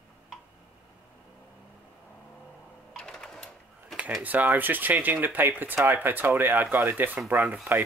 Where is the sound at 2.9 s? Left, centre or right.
Centre.